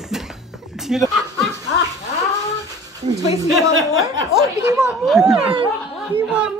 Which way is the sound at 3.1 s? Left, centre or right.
Centre.